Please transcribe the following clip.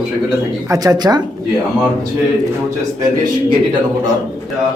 ব্যবসায়ী করে থাকি। আচ্ছা আচ্ছা। জি, আমার হচ্ছে এটা হচ্ছে স্প্যানিশ গেটি ডানোকোটার। এটা।